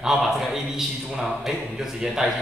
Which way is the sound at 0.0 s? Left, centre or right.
Centre.